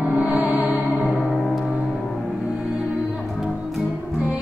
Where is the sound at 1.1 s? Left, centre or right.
Centre.